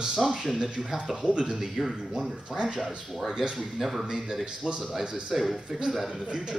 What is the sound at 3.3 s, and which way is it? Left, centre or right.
Speech, centre.